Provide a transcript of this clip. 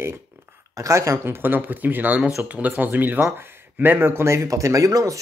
Un crack, hein, qu'on prenait en Pro Team généralement sur Tour de France 2020, même qu'on avait vu porter le maillot blanc.